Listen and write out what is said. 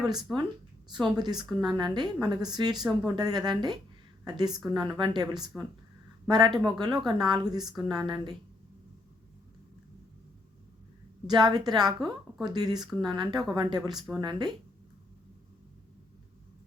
Table spoon సోంపు తీసుకున్నానండి. మనకు స్వీట్ సోంపు ఉంటుంది కదండి, అది తీసుకున్నాను 1 టేబుల్ స్పూన్. మరాఠీ మొగ్గలు ఒక 4 తీసుకున్నానండి. జావిత్రి ఆకు కొద్దిగా తీసుకున్నాను, అంటే ఒక 1 టేబుల్ స్పూన్ అండి.